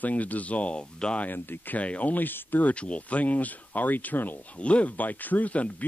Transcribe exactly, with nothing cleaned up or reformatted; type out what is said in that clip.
Things dissolve, die, and decay. Only spiritual things are eternal. Live by truth and beauty.